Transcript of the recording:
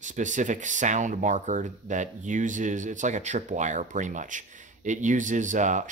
specific sound marker that uses, it's like a tripwire pretty much. It uses